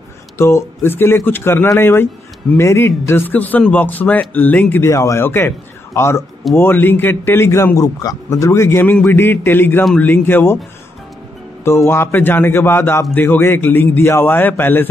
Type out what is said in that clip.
तो इसके लिए कुछ करना नहीं भाई, मेरी डिस्क्रिप्शन बॉक्स में लिंक दिया हुआ है, ओके। और वो लिंक है टेलीग्राम ग्रुप का, मतलब कि gaming BD Telegram link है वो। तो वहाँ पे जाने के बाद आप देखोगे एक लिंक दिया हुआ है पहले से।